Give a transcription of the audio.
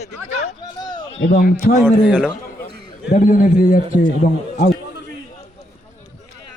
এবং 6 মেরে গেল। প্যাভিলিয়নে ফিরে যাচ্ছে এবং আউট।